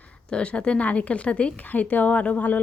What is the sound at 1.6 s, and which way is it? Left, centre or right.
Speech, left.